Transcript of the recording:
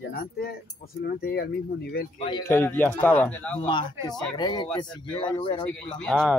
Llenante posiblemente llegue al mismo nivel que ya estaba. Más que se agregue que si llega a llover hoy por la noche. Ah,